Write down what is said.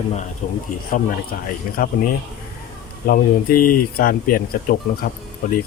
มาชมวิธีซ่อมนาฬิกาอีกนะครับ วันนี้ เรามาอยู่ที่การเปลี่ยนกระจกนะครับพอดี